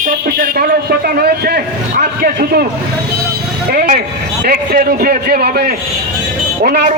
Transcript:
24-এর গণ অভ্যুত্থান হয়েছে। আজকে শুধু এই ডেস্কের উপরে যেভাবে ওনার।